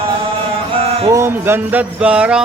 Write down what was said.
ఓం గంధద్వారా.